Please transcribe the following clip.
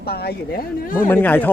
ตายอยู่แล้วเนี่ย มันหงายท้อง